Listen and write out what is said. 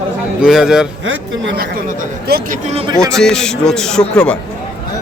2025 রোজ শুক্রবার।